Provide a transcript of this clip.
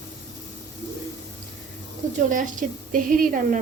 তো চলে আসছে তেহেরি রান্নার।